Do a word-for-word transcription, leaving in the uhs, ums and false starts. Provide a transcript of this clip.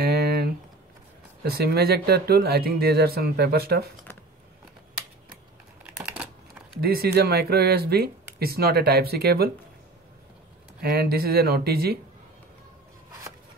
And the SIM ejector tool. I think these are some paper stuff. This is a micro U S B, it's not a type C cable. And this is an O T G.